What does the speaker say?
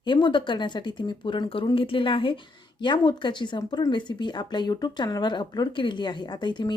हे मोदक करण्यासाठी इथे मी पुरण करून घेतलेलं आहे. या मोदकाची संपूर्ण रेसिपी आपल्या यूट्यूब चॅनलवर अपलोड केलेली आहे. आता इथे मी